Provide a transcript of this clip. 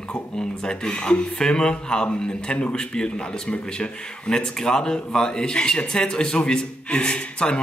Gucken seitdem an Filme, haben Nintendo gespielt und alles Mögliche. Und jetzt gerade war ich erzähle es euch so, wie es ist, zu